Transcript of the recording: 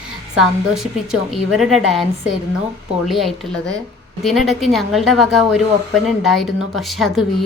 സന്തോഷിപ്പിച്ചും ഇവരുടെ ഡാൻസ് ആയിരുന്നു പൊളിയായിട്ടുള്ളത്. ഇതിനിടയ്ക്ക് ഞങ്ങളുടെ വക ഒരു ഒപ്പന ഉണ്ടായിരുന്നു. പക്ഷെ അത്.